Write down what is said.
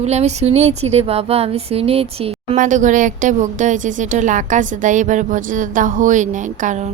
বলে আমি শুনেছি রে বাবা, আমি শুনেছি। আমাদের ঘরে একটা ভোগ দেওয়া হয়েছে, সেটা হলো আকাশ দাদা। এবারে ভজ দাদা হয় নাই, কারণ।